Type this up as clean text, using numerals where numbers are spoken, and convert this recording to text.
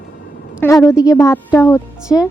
আর ওদিকে ভাতটা হচ্ছে।